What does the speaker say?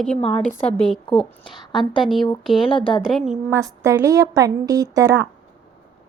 ಮಾಡಿಸಬೇಕು ಅಂತ ನೀವು ಕೇಳೋದಾದರೆ ನಿಮ್ಮ ಸ್ಥಳೀಯ ಪಂಡಿತರ.